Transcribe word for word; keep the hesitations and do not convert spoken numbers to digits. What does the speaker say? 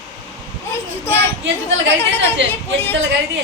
এই জুতো। ইয়ে জুতালা গাড়ি দিয়ে যাচ্ছে, ইয়ে জুতালা গাড়ি দিয়ে।